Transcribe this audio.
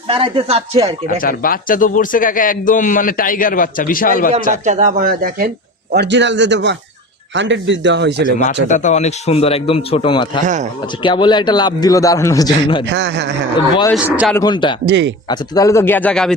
দাঁড়াইতে চাচ্ছে আর কি। আচ্ছা, আর বাচ্চা তো পড়ছে কাকা একদম মানে টাইগার বাচ্চা, বিশাল বাচ্চা। বাচ্চা দা দেখেন, অরিজিনাল যে 100 বীজ দেওয়া হয়েছিল। মাথাটা তো অনেক সুন্দর, একদম ছোট মাথা। হ্যাঁ। আচ্ছা, কেবল একটা লাভ দিল দাঁড়ানোর জন্য। হ্যাঁ হ্যাঁ হ্যাঁ। তো বয়স 4 ঘন্টা। জি। আচ্ছা, তো তাহলে তো গেজা গাভী।